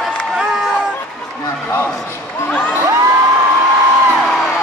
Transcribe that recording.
Now college.